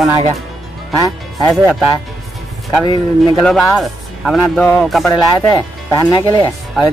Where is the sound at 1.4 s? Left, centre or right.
Centre.